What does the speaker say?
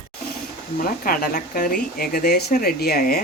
നമ്മളെ കടലക്കറി ഏകദേശം റെഡിയായേ.